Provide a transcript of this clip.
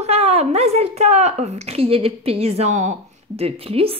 Hurrah, Mazel Tov, criaient les paysans. De plus,